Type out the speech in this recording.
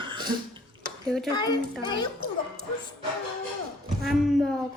내가 나 이거 먹고 싶어. 안 먹어.